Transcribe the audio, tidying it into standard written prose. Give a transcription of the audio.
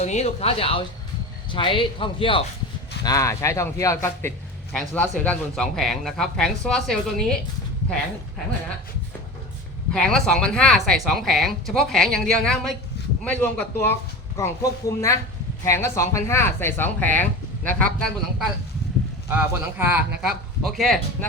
ตัวนี้ลูกค้าจะเอา ใช้ท่องเที่ยว ใช้ท่องเที่ยวก็ติดแผงโซลาร์เซลล์ด้านบน 2 แผงนะครับ แผงโซลาร์เซลล์ตัวนี้แผงอะไรนะฮะ แผงละ2,500ใส่ 2 แผง เฉพาะแผงอย่างเดียวนะ ไม่รวมกับตัวกล่องควบคุมนะ แผงละ2,500ใส่ 2 แผงนะครับ ด้านบนหลังคานะครับ โอเคนะ